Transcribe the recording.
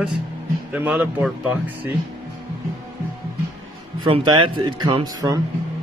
The motherboard box, see? From that it comes from.